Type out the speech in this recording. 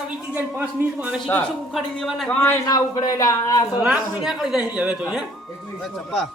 વીતી જાય ને 5 મિનિટમાં હવે શીખર શું ઉખાડી લેવાના? કાંઈ ના ઉખડે એટલે આ તો લાકડી નીકળી જાય છે હવે તો, હે. ચપ્પા.